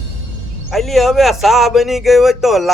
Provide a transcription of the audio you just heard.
અલી હવે સા બની ગઈ હોય તો.